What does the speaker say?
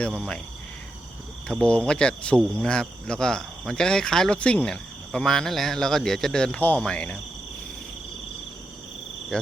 อร์มาใหม่ เทอร์โบมันก็จะสูงนะครับ แล้วก็มันจะคล้ายๆรถซิ่งเนี่ยประมาณนั้นแหละฮะแล้วก็เดี๋ยวจะเดินท่อใหม่นะครับ เดี๋ยว